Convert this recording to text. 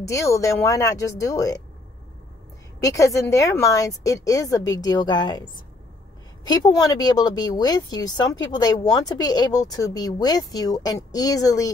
Deal, then why not just do it? Because in their minds, it is a big deal, guys. People want to be able to be with you. Some people, they want to be able to be with you and easily